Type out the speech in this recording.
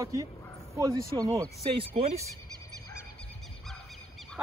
Aqui posicionou 6 cones.